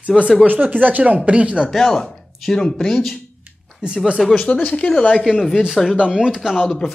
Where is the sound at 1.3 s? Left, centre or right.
Right.